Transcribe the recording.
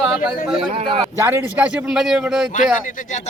జారీ డిస్కస్ ఇప్పుడు మరి ఇప్పుడు.